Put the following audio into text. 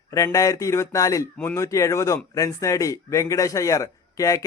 2024-ൽ 370 runs നേടി വെങ്കടേഷ് അയ്യർ.